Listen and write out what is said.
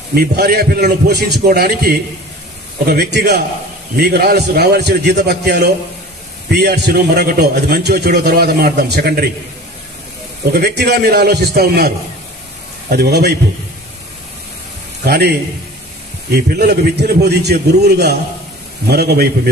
మీ భార్యా పిల్లలను పోషించుకోవడానికి ఒక వ్యక్తిగా మీకు రావాల్సిన జీతభత్యాలో పిఆర్సీనో మరొకటో, అది మంచో చెడో తర్వాత మాట్లాడదాం, సెకండరీ. ఒక వ్యక్తిగా మీరు ఆలోచిస్తూ ఉన్నారు, అది ఒకవైపు. కానీ ఈ పిల్లలకు విద్యను బోధించే గురువులుగా మరొక వైపు.